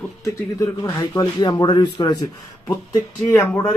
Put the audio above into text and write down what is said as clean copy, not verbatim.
প্রত্যেকটি কিন্তু এরকম high quality embroidery use করা হয়েছে। প্রত্যেকটি এমব্রয়ডারি।